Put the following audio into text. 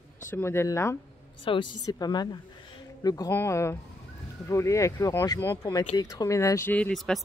Ce modèle-là, ça aussi c'est pas mal. Le grand volet avec le rangement pour mettre l'électroménager, l'espace.